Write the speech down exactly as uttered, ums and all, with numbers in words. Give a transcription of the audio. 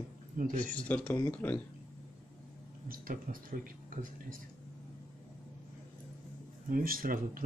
В Ну да, еще стартовом экране. Вот так настройки пока залезть. Ну, видишь, сразу.